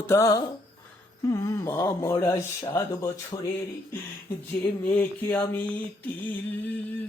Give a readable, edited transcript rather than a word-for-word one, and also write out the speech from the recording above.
মরা 7 বছরের যে মেয়েকে আমি তিল।